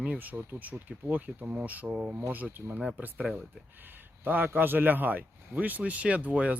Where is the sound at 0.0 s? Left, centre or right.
Right.